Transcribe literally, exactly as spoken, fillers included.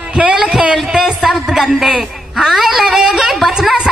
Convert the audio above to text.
खेल खेलते शब्द गंदे, हाय लगेगी बचना।